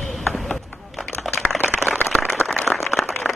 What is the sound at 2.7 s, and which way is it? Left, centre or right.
Applause, centre.